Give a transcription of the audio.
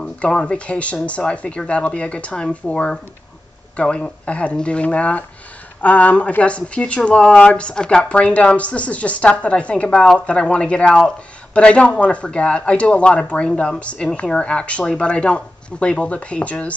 Go on vacation, so I figured that'll be a good time for going ahead and doing that. I've got some future logs. I've got Braindumps. This is just stuff that I think about that I want to get out, but I don't want to forget. I do a lot of brain dumps in here actually, but I don't label the pages.